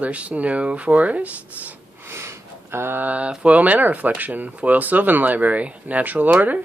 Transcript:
Snow Forests. Foil Mana Reflection, Foil Sylvan Library, Natural Order.